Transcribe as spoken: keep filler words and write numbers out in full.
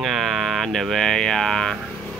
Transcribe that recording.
en vê.